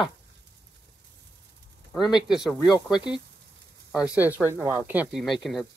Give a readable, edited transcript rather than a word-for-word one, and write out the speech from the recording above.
We're gonna make this a real quickie. I say this right now, I can't be making it.